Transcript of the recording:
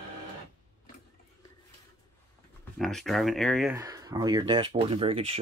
Nice driving area. All your dashboard's in very good shape.